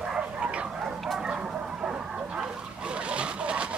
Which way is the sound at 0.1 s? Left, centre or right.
Right.